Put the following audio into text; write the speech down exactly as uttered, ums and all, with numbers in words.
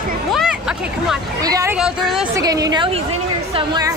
What? Okay, come on. We gotta go through this again. You know he's in here somewhere.